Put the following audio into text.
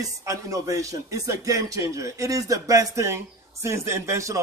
Is an innovation. It's a game changer. It is the best thing since the invention of